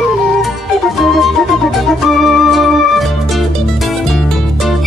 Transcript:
(no speech)